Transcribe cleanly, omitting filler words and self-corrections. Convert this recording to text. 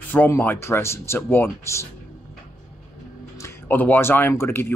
from my presence at once. Otherwise, I am going to give you